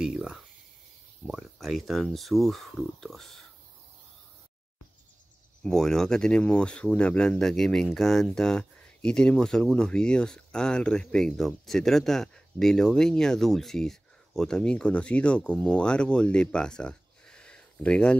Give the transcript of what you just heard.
Bueno, ahí están sus frutos. Bueno, acá tenemos una planta que me encanta y tenemos algunos videos al respecto. Se trata de la Hovenia dulcis, o también conocido como árbol de pasas. Regala